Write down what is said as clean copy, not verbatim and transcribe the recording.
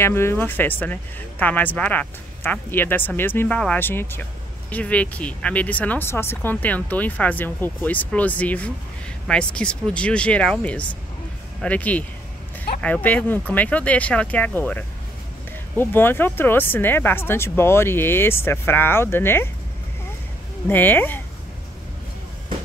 É a mil e uma festa, né? Tá mais barato, tá? E é dessa mesma embalagem aqui, ó. De ver aqui, a Melissa não só se contentou em fazer um cocô explosivo, mas que explodiu geral mesmo. Olha aqui. Aí eu pergunto, como é que eu deixo ela aqui agora? O bom é que eu trouxe, né? Bastante body extra, fralda, né? Né?